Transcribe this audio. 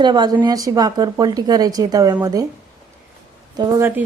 दुसऱ्या बाजूने अशी भाकर पलटी करायची तव्यामध्ये. तर बघा ती.